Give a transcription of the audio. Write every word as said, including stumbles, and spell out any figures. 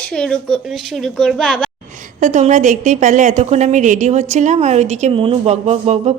শুরু শুরু করবো আবার। তো তোমরা দেখতেই পারলে এতক্ষণ আমি রেডি হচ্ছিলাম, আর ওইদিকে মনু বক বক বক বক।